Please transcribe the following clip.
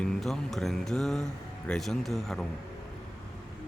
윈덤 그랜드 레전드 하롱.